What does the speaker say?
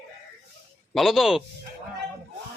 ভালো তো?